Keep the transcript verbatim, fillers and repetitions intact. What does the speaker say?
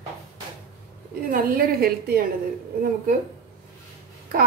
ഇത് നല്ലൊരു ഹെൽത്തിയാണിത്. നമുക്ക്.